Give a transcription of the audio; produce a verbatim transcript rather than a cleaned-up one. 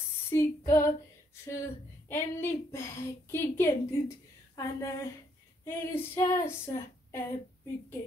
Siko any back again. And.